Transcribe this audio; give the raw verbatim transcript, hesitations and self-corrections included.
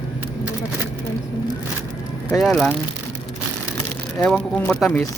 Butterfly. Kaya lang, ewan ko kung matamis.